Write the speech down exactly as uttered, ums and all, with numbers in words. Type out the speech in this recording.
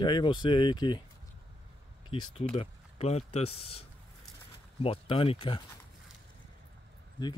E aí você aí que, que estuda plantas, botânica, diga.